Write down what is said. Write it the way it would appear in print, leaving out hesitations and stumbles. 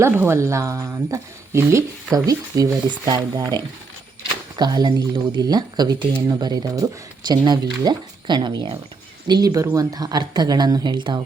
ಸುಲಭವಲ್ಲ ಅಂತ ಇಲ್ಲಿ ಕವಿ ವಿವರಿಸ್ತಾ ಇದ್ದಾರೆ. ಕಾಲ ನಿಲ್ಲುವುದಿಲ್ಲ ಕವಿತೆಯನ್ನು ಬರೆದವರು ಚೆನ್ನವೀರ ಕಣವಿಯವರು. ಇಲ್ಲಿ ಬರುವಂತಹ ಅರ್ಥಗಳನ್ನು ಹೇಳ್ತಾ.